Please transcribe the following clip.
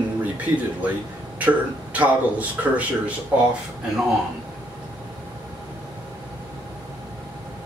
Repeatedly toggles cursors off and on.